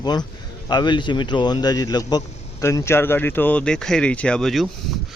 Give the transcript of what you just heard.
પણ આવેલી છે મિત્રો. અંદાજિત લગભગ 3-4 ગાડી તો દેખાઈ રહી છે આ બાજુ.